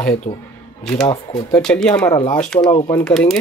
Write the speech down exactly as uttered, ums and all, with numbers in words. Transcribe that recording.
है तो जिराफ को। तो चलिए हमारा लास्ट वाला ओपन करेंगे।